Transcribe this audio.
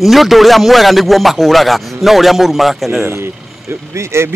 Nĩ ũndũ ũrĩa mwega nĩguo mahũraga, no ũrĩa mũru magakenerera.